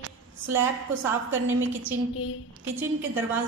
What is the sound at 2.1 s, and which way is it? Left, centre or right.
Speech, left.